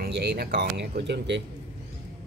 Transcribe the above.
Vậy nó còn nha cô chú anh chị.